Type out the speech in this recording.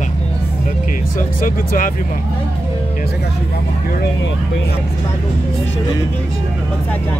Okay, so good to have you, ma. Thank you. Yes, ma. Irọ́ wọn pé wọn. Balógun òṣèré ní ọ̀tajà.